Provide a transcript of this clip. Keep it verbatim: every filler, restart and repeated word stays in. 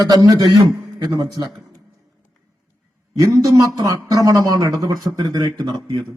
തന്നെ ചെയ്യും എന്ന് മനസ്സിലാക്കണം. എന്തുമാത്രം ആക്രമണമാണ് ഇടതുപക്ഷത്തിനെതിരായിട്ട് നടത്തിയത്.